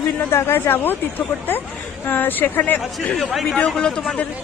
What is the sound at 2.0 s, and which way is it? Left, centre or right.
A man's voice, left.